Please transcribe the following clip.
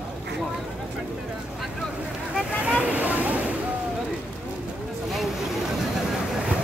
Then where are we going?